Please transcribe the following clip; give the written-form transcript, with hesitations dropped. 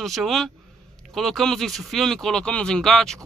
No seu Uno. Colocamos em filme, colocamos engate.